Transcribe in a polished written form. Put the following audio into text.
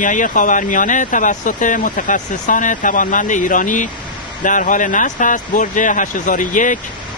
خاورمیانه توسط متخصصان توانمند ایرانی در حال نصب هست. برج 8001.